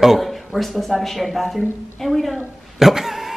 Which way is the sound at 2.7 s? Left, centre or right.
Centre.